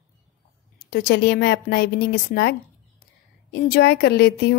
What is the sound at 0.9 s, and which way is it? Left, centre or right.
A woman's voice, left.